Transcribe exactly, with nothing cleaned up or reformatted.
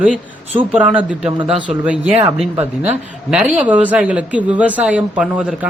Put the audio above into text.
சூப்பரான திட்டம்னு தான் சொல்லுவேன். ஏன் அப்படின்னு பார்த்தீங்கன்னா, நிறைய விவசாயிகளுக்கு விவசாயம் பண்ணுவதற்கான